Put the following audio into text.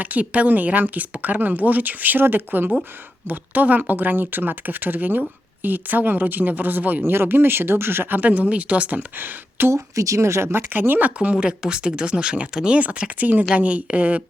Takiej pełnej ramki z pokarmem włożyć w środek kłębu, bo to Wam ograniczy matkę w czerwieniu i całą rodzinę w rozwoju. Nie robimy się dobrze, że będą mieć dostęp. Tu widzimy, że matka nie ma komórek pustych do znoszenia. To nie jest atrakcyjny dla niej.